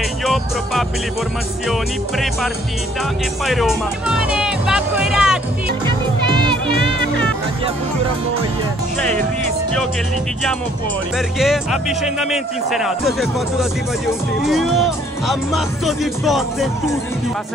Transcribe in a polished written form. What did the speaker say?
Io probabili formazioni, pre-partita e poi Roma. Simone va coi ratti. Porca miseria! La mia futura moglie. C'è il rischio che litighiamo fuori. Perché? Avvicendamenti in serata. Io sei fatto da tipo di un tipo. Io ammazzo di botte tutti.